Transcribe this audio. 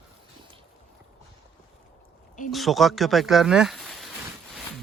Sokak köpeklerini.